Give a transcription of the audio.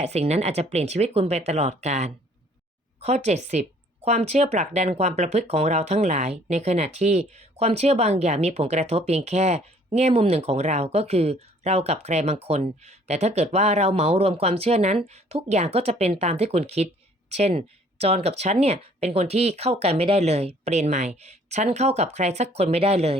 สิ่งนั้นอาจจะเปลี่ยนชีวิตคุณไปตลอดกาล ข้อ 70 ความเชื่อผลักดันความประพฤติของเราทั้งหลาย ในขณะที่ความเชื่อบางอย่างมีผลกระทบเพียงแค่ แง่มุมหนึ่งของเราก็คือเรากับใครบางคน แต่ถ้าเกิดว่าเราเหมารวมความเชื่อนั้น ทุกอย่างก็จะเป็นตามที่คุณคิด เช่น จอห์นกับฉันเนี่ยเป็นคนที่เข้ากันไม่ได้เลย เปลี่ยนใหม่ ฉันเข้ากับใครสักคนไม่ได้เลย